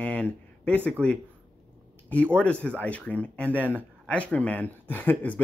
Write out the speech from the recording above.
And basically, he orders his ice cream, and then Ice Cream Man is